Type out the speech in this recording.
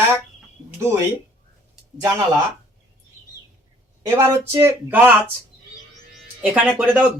1 2 জানালা। এবার হচ্ছে গাছ, এখানে করে দাও।